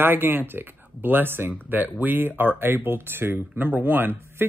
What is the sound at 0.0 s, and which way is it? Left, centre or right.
Speech, right.